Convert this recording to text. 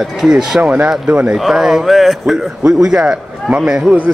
The kids showing out, doing their thing. Man. We got my man. Who is this?